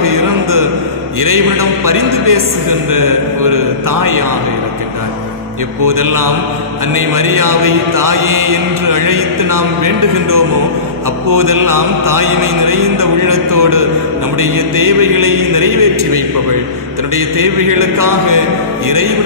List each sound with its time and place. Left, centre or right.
0.0 s a sound: right
1.2 s mantra: right
5.9 s mantra: right